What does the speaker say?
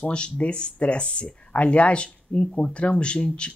De estresse. Aliás, encontramos gente.